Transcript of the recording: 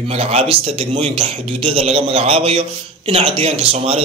Magacaabista degmooyinka xuduudada laga magacaabayo dhinaca deegaanka Soomaalida.